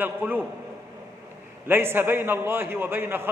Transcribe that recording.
القلوب، ليس بين الله وبين.